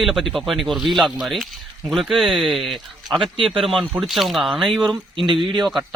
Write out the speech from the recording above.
பத்தி பார்ப்போம். இன்னைக்கு ஒரு வீலாக் மாதிரி உங்களுக்கு அகத்திய பெருமான் பிடிச்சவங்க அனைவரும் இந்த வீடியோ.